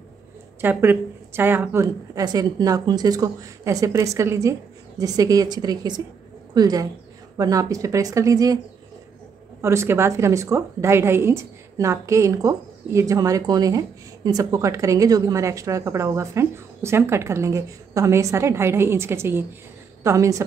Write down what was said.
चाहे आप ऐसे नाखून से इसको ऐसे प्रेस कर लीजिए जिससे कि ये अच्छी तरीके से खुल जाए, वरना आप इस पर प्रेस कर लीजिए। और उसके बाद फिर हम इसको 2.5-2.5 इंच नाप के इनको, ये जो हमारे कोने हैं इन सबको कट करेंगे। जो भी हमारा एक्स्ट्रा कपड़ा होगा फ्रेंड उसे हम कट कर लेंगे। तो हमें ये सारे 2.5-2.5 इंच के चाहिए, तो हम इन सब।